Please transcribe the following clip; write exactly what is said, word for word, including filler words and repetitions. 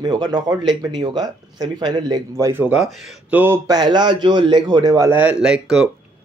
में होगा, knockout leg में नहीं होगा, semifinal leg wise होगा। तो पहला जो लेग होने वाला है लाइक।